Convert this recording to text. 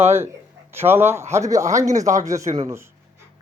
Çağla, hadi bir hanginiz daha güzel söylüyorsunuz?